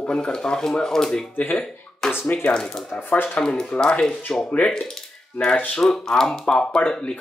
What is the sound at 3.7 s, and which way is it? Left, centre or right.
Speech, left.